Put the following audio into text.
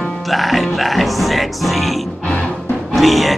Bye bye, sexy. Be a